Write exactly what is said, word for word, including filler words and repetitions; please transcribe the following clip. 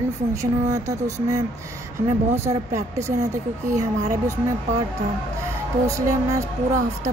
Function हो रहा था तो उसमें हमें बहुत सारा प्रैक्टिस करना था क्योंकि हमारा भी उसमें पार्ट था, तो इसलिए मैं पूरा हफ्ता।